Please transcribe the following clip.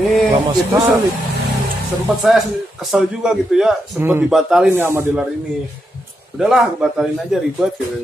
Lama itu sekali. Sempat saya kesel juga gitu ya, sempat dibatalin ya sama dealer ini. Udahlah, batalin aja, ribet gitu.